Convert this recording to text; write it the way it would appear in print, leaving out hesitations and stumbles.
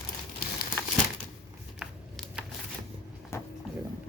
ఇదిగోండి.